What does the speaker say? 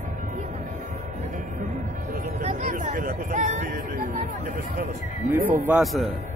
Μη φοβάσαι.